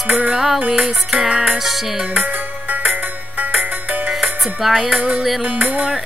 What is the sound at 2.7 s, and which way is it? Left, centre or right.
Music, right.